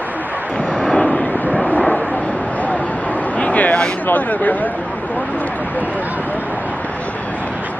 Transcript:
ठीक है, I logic.